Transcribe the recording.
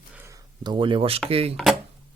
Доволі важкий.